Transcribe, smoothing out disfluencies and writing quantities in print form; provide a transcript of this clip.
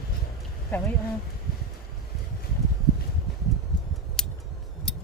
ใส่ไม่เยอะนะ